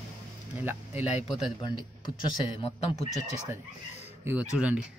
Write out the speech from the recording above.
ఇలా ఇలా అయిపోతుంది బండి, పుచ్చొస్తుంది, మొత్తం పుచ్చొచ్చేస్తుంది. ఇదిగో చూడండి.